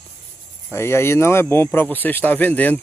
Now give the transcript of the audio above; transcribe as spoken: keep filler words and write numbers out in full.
Aí, aí não é bom para você estar vendendo.